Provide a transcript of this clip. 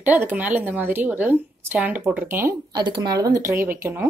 அதுக்கு மேலே இந்த மாதிரி ஒரு ஸ்டாண்டு போட்டிருக்கேன். அதுக்கு மேலே தான் இந்த ட்ரே வைக்கணும்.